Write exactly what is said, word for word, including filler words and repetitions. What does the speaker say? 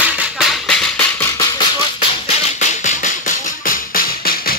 De cargos, pessoas que fizeram um concurso público.